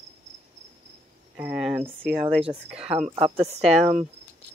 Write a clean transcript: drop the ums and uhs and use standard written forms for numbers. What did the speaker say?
And see how they just come up the stem.